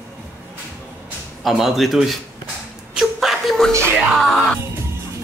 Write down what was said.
Amal dreht durch. Chupapi.